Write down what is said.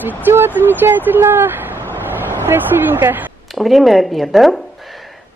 Цветет замечательно, красивенько. Время обеда.